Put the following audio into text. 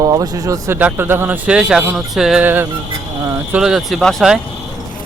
অবশেষে হচ্ছে ডাক্তার দেখানো শেষ, এখন হচ্ছে চলে যাচ্ছি বাসায়।